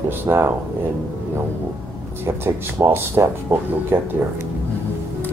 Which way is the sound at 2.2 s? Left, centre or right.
Right.